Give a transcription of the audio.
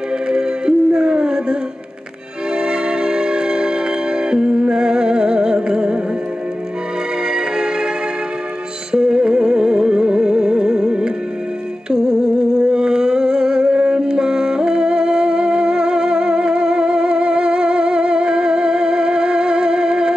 Nada, nada, solo tu alma.